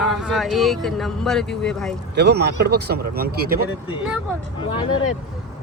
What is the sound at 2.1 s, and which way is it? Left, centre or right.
Speech, right.